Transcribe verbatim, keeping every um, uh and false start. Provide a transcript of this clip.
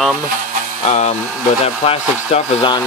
Um, but that plastic stuff is on.